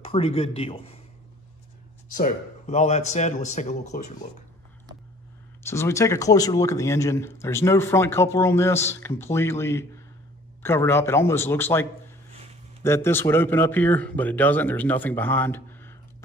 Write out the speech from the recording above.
Pretty good deal. So with all that said, let's take a little closer look. So as we take a closer look at the engine, there's no front coupler on this, completely covered up. It almost looks like that this would open up here, but it doesn't. There's nothing behind.